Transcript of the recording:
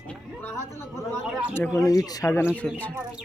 দেখুন ইট সাজানো চলছে।